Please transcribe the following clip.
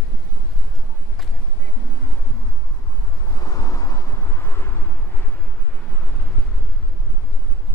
(no speech)